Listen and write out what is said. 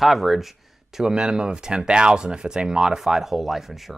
Coverage to a minimum of $10,000 if it's a modified whole life insurance.